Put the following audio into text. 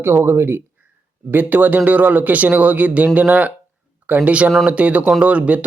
ಹೋಗಬೇಡಿ. ಬಿತ್ತುವ ದಿಂಡು ಇರುವ ಲೊಕೇಶನ್ಗೆ ಹೋಗಿ ದಿಂಡಿನ ಕಂಡೀಷನನ್ನು ತಿಳಿದುಕೊಂಡು ಬಿತ್ತು.